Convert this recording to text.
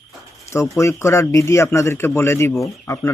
তো প্রয়োগ করার বিধি আপনাদেরকে বলে দিব। আপনারা।